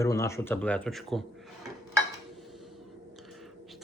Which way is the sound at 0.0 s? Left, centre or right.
Centre.